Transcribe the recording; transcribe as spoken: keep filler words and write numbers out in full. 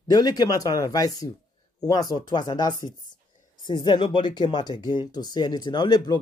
They only came out to advise you once or twice, and that's it. Since then, nobody came out again to say anything. I only blog.